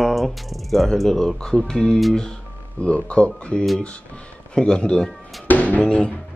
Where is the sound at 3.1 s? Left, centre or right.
Left.